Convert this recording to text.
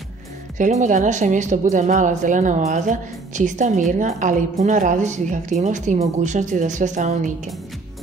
Želimo da naše mjesto bude mala zelena oaza, čista, mirna, ali i puna različitih aktivnosti i mogućnosti za sve stanovnike.